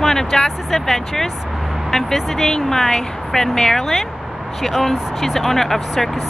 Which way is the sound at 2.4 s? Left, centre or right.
Centre.